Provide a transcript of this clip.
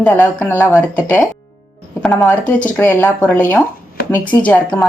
இந்த அளவுக்கு நல்லா வறுத்துட்டு இப்போ நம்ம வறுத்து வச்சிருக்கிற எல்லா பொருளையும் மிக்சி ஜாருக்கு.